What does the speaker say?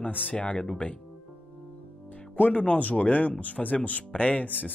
Na seara do bem. Quando nós oramos, fazemos preces,